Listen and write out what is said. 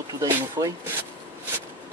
Tudo aí, não foi?